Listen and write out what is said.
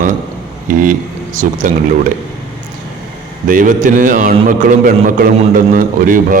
ഈ സൂക്തങ്ങളിലൂടെ. ദൈവത്തിന് ആൺമക്കളും പെൺമക്കളും ഉണ്ടെന്ന് ഒരു വിഭാഗം.